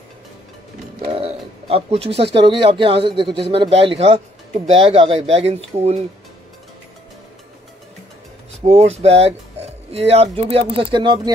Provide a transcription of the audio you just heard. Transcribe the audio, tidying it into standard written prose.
Bag, आप कुछ भी सर्च करोगे आपके यहाँ से देखो, जैसे मैंने बैग लिखा तो बैग आ गए, bag in school, sports bag, ये आप जो भी आपको सर्च करना हो अपनी।